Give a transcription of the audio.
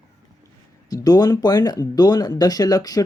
2.2 दशलक्ष.